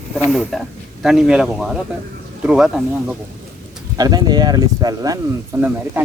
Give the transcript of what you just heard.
திறந்து விட்டால் தண்ணி மேலே போகாது. அப்போ துருவா தண்ணி அங்கே போகும். அடுத்து இந்த ஏஆர் ரிலீஸ் வேல்வு தான் சொன்ன மாதிரி.